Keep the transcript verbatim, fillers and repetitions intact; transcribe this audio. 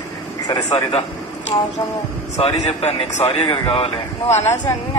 సరే సారీ దా. అవసరం లేదు. సారీ చెప్పాను నీకు, సారీ కదా కావాలి. నువ్వు అనాల్సిన.